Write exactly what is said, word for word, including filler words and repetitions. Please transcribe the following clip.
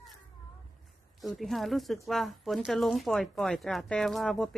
ตู้ที่ห้ารู้สึกว่าฝนจะลงปล่อยๆจ้ะแต่ว่าบ่